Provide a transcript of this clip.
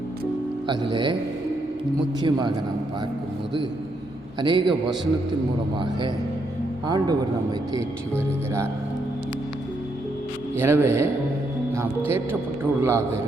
அதில் முக்கியமாக நாம் பார்க்கும்போது அநேக வசனத்தின் மூலமாக ஆண்டவர் நம்மை தேற்றி வருகிறார். எனவே நாம் தேற்றப்பட்டவர்களாக.